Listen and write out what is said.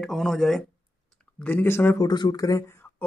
On हो जाए। दिन के समय फ़ोटो शूट करें।